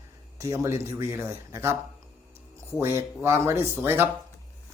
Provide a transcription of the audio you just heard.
ที่อมรินทร์ทีวีเลยนะครับ คู่เอกวางไว้ได้สวยครับ